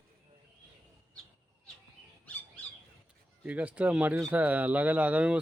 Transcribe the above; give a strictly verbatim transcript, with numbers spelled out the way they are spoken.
এই গাছটা মাটিতে লাগালে আগামী।